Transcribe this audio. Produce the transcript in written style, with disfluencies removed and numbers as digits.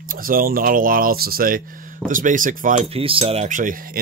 So not a lot else to say. This basic 5-piece set actually